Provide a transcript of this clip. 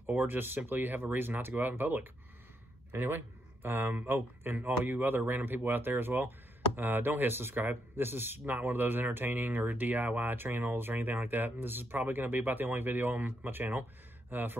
Or just simply have a reason not to go out in public. Anyway, oh, and all you other random people out there as well, don't hit subscribe. This is not one of those entertaining or DIY channels or anything like that. And this is probably going to be about the only video on my channel for